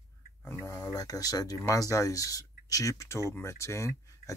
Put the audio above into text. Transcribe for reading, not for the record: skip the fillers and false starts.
And like I said, the Mazda is cheap to maintain. I